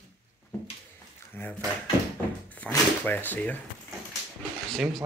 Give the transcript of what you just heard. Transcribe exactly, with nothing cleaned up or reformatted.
I have a fireplace here. Seems like.